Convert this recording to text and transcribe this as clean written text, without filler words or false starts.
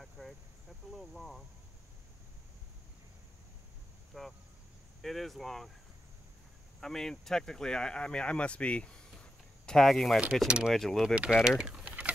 Craig. That's a little long. So it is long. I mean, technically, I mean, I must be tagging my pitching wedge a little bit better.